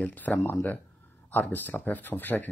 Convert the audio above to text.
Helt främmande arbetsterapeut från.